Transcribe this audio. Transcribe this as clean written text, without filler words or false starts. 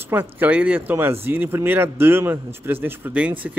Com a Clélia Tomazini, primeira dama de Presidente Prudente, que